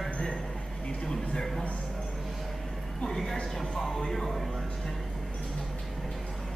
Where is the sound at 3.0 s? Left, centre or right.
Centre.